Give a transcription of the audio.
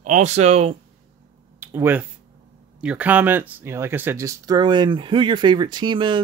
Also, with your comments, you know, like I said, just throw in who your favorite team is.